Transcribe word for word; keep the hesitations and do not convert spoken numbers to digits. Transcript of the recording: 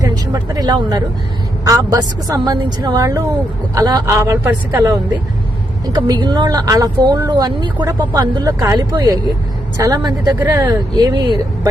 Tension పడుతున్నారు, ఇలా ఉన్నారు. ఆ బస్సుకు సంబంధించిన వాళ్ళు అలా, ఆ వాళ్ళ పరిస్థితి అలా ఉంది. ఇంకా మిగిలిన వాళ్ళ వాళ్ళ ఫోన్లు అన్ని కూడా పాపం అందులో కాలిపోయాయి. చాలా మంది దగ్గర ఏమి.